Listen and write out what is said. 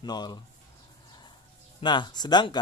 0. Nah, sedangkan